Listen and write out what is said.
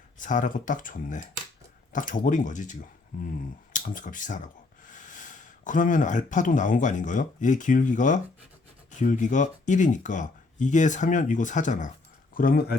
4라고 딱 줬네. 딱 줘버린 거지 지금. 함수값이 4라고. 그러면 알파도 나온 거 아닌가요? 얘 기울기가 1이니까 이게 4면 이거 4잖아. 그러면.